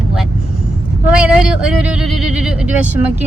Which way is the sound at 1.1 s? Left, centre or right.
Centre.